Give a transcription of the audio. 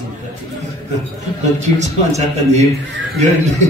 김창완 작가님, 이런.